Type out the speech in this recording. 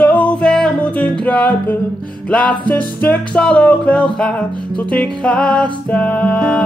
Zo ver moeten kruipen, het laatste stuk zal ook wel gaan, tot ik ga staan.